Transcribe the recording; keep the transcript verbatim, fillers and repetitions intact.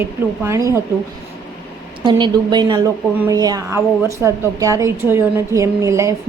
એટલું પાણી હતું. અને દુબઈના લોકોએ આવો વરસાદ તો ક્યારેય જોયો નથી એમની લાઈફ.